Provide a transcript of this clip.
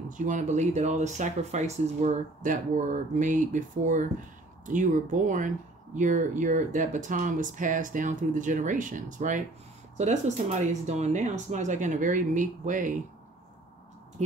You want to believe that all the sacrifices that were made before you were born, that baton was passed down through the generations, right? So that's what somebody is doing now. Somebody's like in a very meek way,